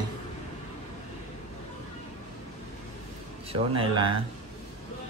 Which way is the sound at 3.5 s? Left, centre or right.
Centre.